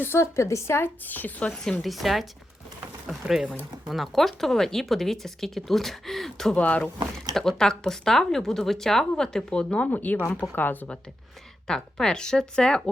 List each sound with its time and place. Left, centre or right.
0.0 s a woman's voice: left
1.0 s speech: left
1.8 s speech: centre
3.2 s speech: centre
6.5 s speech: left
7.3 s speech: centre; by 10.8 s left
11.7 s speech: centre